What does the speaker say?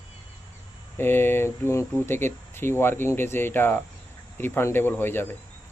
2 থেকে 3 ওয়ার্কিং ডেজে এটা রিফান্ডেবল হয়ে যাবে।